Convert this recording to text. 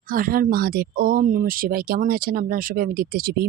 হর হর মহাদেব, ওম নমঃ শিবায়। কেমন আছেন আপনারা সবাই? আমি দীপ্তি।